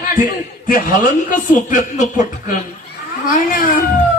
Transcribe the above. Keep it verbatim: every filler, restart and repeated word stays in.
ते ते हलन का सोप्यातनं पटकन? हा ना.